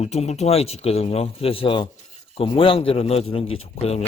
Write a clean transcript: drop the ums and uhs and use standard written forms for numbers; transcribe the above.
울퉁불퉁하게 짓거든요. 그래서 그 모양대로 넣어주는 게 좋거든요.